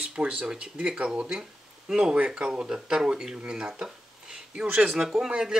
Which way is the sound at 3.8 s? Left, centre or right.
Centre.